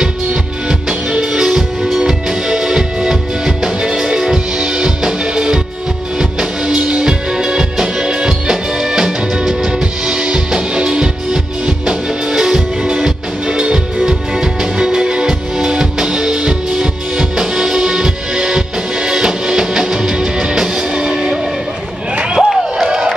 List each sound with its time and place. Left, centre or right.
0.0 s music: centre
1.8 s music: centre
2.0 s music: centre
22.4 s crowd: centre